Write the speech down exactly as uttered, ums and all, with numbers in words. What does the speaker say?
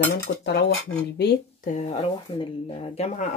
زمان كنت أروح من البيت، أروح من الجامعة.